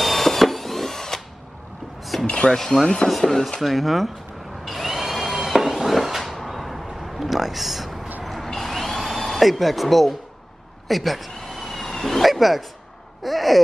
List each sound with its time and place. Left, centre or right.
0.0 s a sound: centre
2.2 s speech: left
3.1 s speech: centre
3.6 s speech: centre
4.6 s tools: centre
5.7 s a sound: centre
8.2 s vehicle: centre
9.0 s speech: centre
11.4 s vehicle: centre
13.2 s a sound: centre